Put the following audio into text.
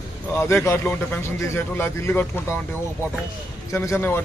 అదే కార్డులో ఉంటే పెన్షన్ తీసేయటం, లేకపోతే ఇల్లు కట్టుకుంటామంటే ఇవ్వకపోవటం, చిన్న చిన్న వాటి.